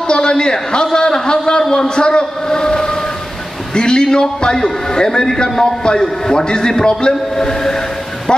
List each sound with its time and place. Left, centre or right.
0.1 s a man's voice: left